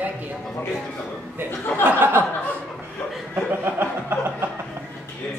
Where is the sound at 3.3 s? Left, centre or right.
Right.